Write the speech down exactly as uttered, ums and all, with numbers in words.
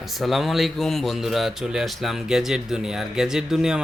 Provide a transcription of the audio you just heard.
আসসালামু আলাইকুম বন্ধুরা, চলে আসলাম গ্যাজেট দুনিয়া। আর গ্যাজেট দুনিয়া।